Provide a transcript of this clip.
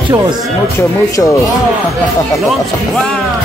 Muchos. Mucho, mucho. Wow.